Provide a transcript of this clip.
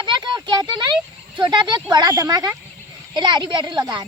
બે કહેતે નહીં, છોટા બેગ બડા ધમાકા, એટલે આરી બેટરી લગાવવાની.